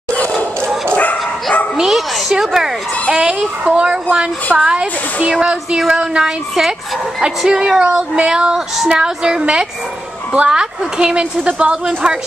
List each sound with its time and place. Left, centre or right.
0.9 s bow-wow: left
1.8 s a child's voice: centre; by 8.5 s right
8.5 s a child's voice: centre